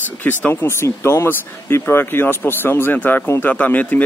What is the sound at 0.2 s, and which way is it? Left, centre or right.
Speech, left.